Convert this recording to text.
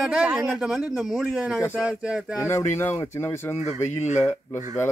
எங்கள்கிட்ட வந்து இந்த மூலிகை நாங்கள் என்ன அப்படின்னா, அவங்க சின்ன வயசுல இருந்து வெயில்ல ப்ளஸ் வேலை.